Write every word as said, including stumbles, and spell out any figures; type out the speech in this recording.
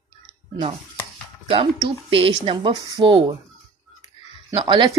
Now come to page number four. Now all of you.